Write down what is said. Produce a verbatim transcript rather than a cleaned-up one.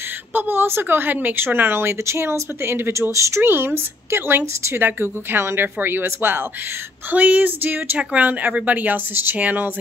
But we'll also go ahead and make sure not only the channels, but the individual streams get linked to that Google Calendar for you as well. Please do check around everybody else's channels.